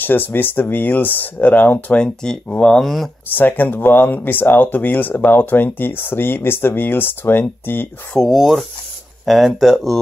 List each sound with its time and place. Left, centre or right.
0.0 s speech: left
2.0 s speech: centre
2.8 s speech: centre
3.3 s speech: left
8.1 s speech: centre